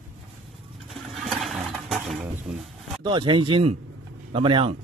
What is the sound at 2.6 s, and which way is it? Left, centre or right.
A man's voice, centre.